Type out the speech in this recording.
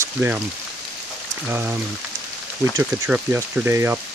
Them. We took a trip yesterday up.